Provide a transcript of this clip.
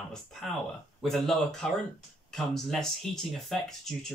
Of power. With a lower current comes less heating effect due to